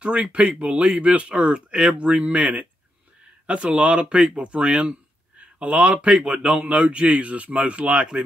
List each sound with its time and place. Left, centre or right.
0.0 s speech: right
2.0 s speech: right